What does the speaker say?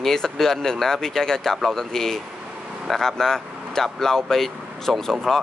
งี้สักเดือนหนึ่งนะพี่แจ๊คจะจับเราทันที นะครับนะจับเราไปส่งสงเคราะห์